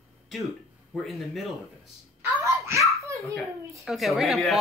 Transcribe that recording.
Dude, we're in the middle of this. I want apple juice. Okay, we're gonna pause.